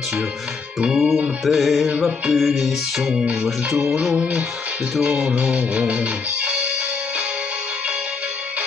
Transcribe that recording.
Pour ma peine, ma punition, moi je tourne en rond.